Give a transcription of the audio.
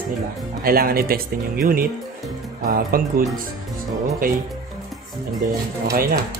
Nila. Kailangan i-testing yung unit pag goods. So, okay. And then, okay na.